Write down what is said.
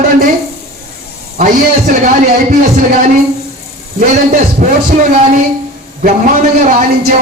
చూడండి, ఐఏఎస్లు కానీ ఐపీఎస్లు కానీ లేదంటే స్పోర్ట్స్లో కానీ బ్రహ్మాండంగా రాణించే.